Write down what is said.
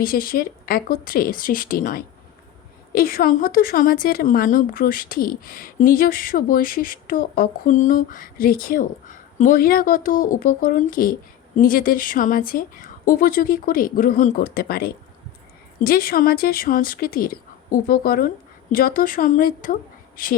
বিশেষের একত্রে সৃষ্টি নয়। এই সংহত সমাজের মানব গোষ্ঠী নিজস্ব বৈশিষ্ট্য অক্ষুণ্ণ রেখেও বহিরাগত উপকরণকে নিজেদের সমাজে উপযোগী করে গ্রহণ করতে পারে। যে সমাজের সংস্কৃতির উপকরণ যত সমৃদ্ধ, সে